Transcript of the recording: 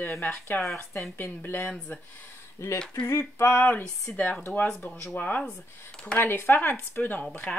Marqueur Stampin' Blends, le plus pâle ici d'ardoise bourgeoise, pour aller faire un petit peu d'ombrage.